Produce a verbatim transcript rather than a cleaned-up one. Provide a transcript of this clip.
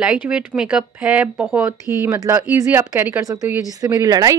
Light weight makeup है, बहुत ही मतलब इजी आप कैरी कर सकते हो ये, जिससे मेरी लड़ाई।